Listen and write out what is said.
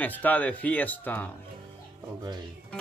Está de fiesta. Ok.